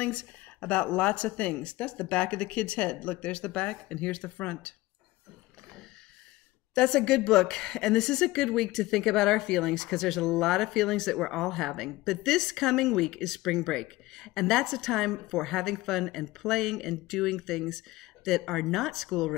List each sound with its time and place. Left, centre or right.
0.0 s speech: left
6.7 s a woman's voice: centre